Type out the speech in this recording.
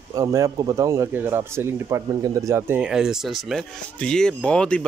मैं आपको बताऊंगा कि अगर आप सेलिंग डिपार्टमेंट के अंदर जाते हैं as a salesman तो ये बहुत ही।